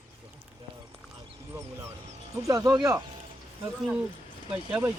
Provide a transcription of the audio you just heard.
શું કહો છો કયો? પૈસા.